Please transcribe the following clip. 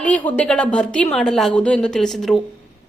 ಖಾಲಿ ಹುದ್ದೆಗಳ ಭರ್ತಿ ಮಾಡಲಾಗುವುದು ಎಂದು ತಿಳಿಸಿದರು.